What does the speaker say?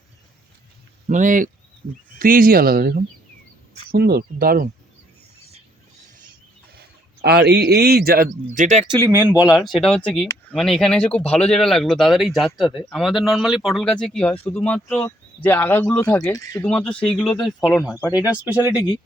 মানে তেজই আলাদা, দেখুন সুন্দর, খুব দারুণ। আর এই যেটা অ্যাকচুয়ালি মেন বলার সেটা হচ্ছে কি, মানে এখানে এসে খুব ভালো যেটা লাগলো দাদার এই জাতটাতে, আমাদের নর্মালি পটল গাছে কি হয়, শুধুমাত্র যে আগাগুলো থাকে শুধুমাত্র সেইগুলোতে ফলন হয়, বাট এটার স্পেশালিটি কি?